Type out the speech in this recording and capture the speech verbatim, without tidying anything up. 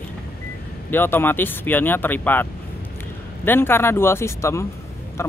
Dia otomatis spionnya terlipat. Dan karena dual system,